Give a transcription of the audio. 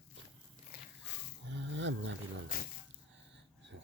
งามงามพี่น้องครับ